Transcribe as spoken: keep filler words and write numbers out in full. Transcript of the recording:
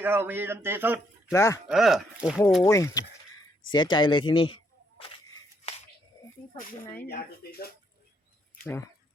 เขามีดนตรีสด เหรอ เออ โอ้โหยเสียใจเลยที่นี่ ตีสดอยู่ไหน นะ